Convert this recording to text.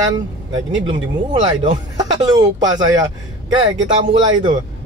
Nah, ini belum dimulai dong. Lupa saya. Oke, kita mulai itu.